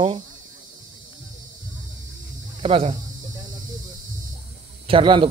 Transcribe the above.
¿Qué pasa? Charlando.